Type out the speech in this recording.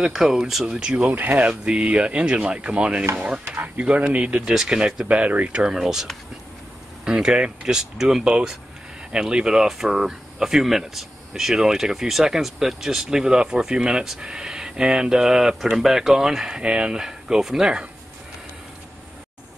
The code so that you won't have the engine light come on anymore, you're going to need to disconnect the battery terminals. Okay, just do them both and leave it off for a few minutes. It should only take a few seconds, but just leave it off for a few minutes and put them back on and go from there.